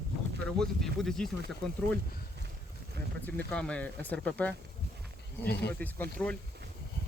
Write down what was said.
Будуть перевозити і буде здійснюватися контроль працівниками СРПП, здійснюватись контроль.